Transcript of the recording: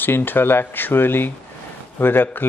Intellectually, with a